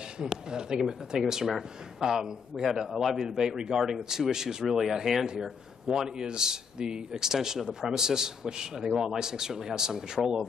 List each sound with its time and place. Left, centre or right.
0.2 s a man's voice: centre